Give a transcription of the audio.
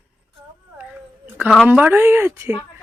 ঘাম বার হয়ে গেছে।